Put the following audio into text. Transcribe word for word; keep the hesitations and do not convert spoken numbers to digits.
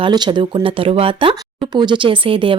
చదువుకున్న తరువాత పూజ చేసే దేవ.